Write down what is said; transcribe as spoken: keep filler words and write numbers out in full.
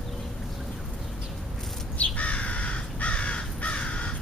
(no speech)